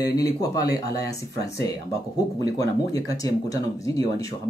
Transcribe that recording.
Nilikuwa pale Alliance Française ambako huku kulikuwa na moja kati ya mkutano dhidi ya waandishi wa